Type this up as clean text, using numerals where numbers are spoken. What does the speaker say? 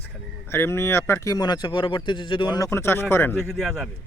আর এমনি আপনার কি মনে হচ্ছে পরবর্তীতে যদি অন্য কোনো চাষ করেন? দেওয়া যাবে।